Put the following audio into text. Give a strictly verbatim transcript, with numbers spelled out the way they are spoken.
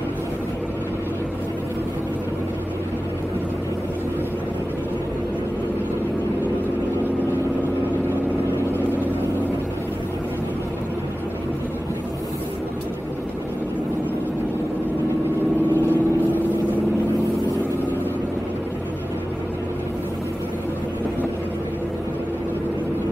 (no speech)